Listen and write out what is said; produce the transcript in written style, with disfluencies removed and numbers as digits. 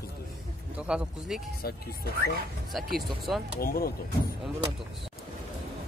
99lik 890 890 11 19. 11 19.